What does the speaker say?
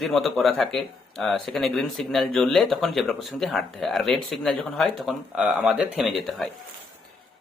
মতো করা থাকে, সেখানে গ্রিন সিগন্যাল জ্বললে তখন জেব্রা ক্রসিং দিয়ে হাঁটতে হয়, আর রেড সিগন্যাল যখন হয় তখন আমাদের থেমে যেতে হয়।